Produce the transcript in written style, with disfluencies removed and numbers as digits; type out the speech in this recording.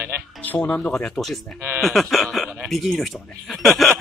湘南とかでやってほしいですね。湘南とかね。ビキニの人はね。